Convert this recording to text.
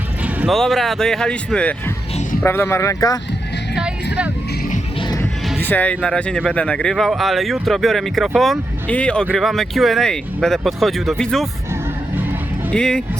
No dobra, dojechaliśmy. Prawda, Marlenka? Co i zrobić? Dzisiaj na razie nie będę nagrywał, ale jutro biorę mikrofon i ogrywamy Q&A. Będę podchodził do widzów i